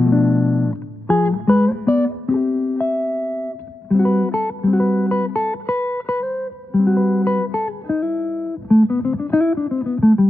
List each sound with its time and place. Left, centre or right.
0.0 s music: left